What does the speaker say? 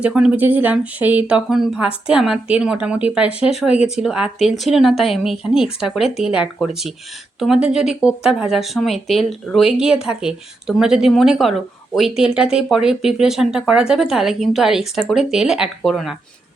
যখন ভেজেছিলাম সেই তখন ভাজতে আমার তেল মোটামুটি প্রায় শেষ হয়ে গেছিলো, আর তেল ছিল না, তাই আমি এখানে এক্সট্রা করে তেল অ্যাড করেছি। তোমাদের যদি কোপ্তা ভাজার সময় তেল রয়ে গিয়ে থাকে, তোমরা যদি মনে করো ওই তেলটাতেই পরে প্রিপারেশানটা করা যাবে, তাহলে কিন্তু আর এক্সট্রা করে তেল অ্যাড করো না।